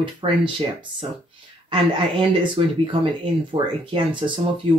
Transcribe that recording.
With friendships. And an end is going to be coming in for a Cancer. Some of you